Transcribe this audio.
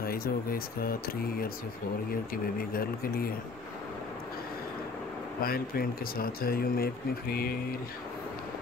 Size हो गया इसका 3 ईयर से 4 ईयर की बेबी गर्ल के लिए। ऑयल पेंट के साथ है। You make me feel.